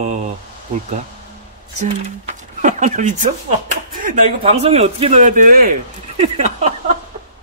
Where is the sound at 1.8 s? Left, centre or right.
Right.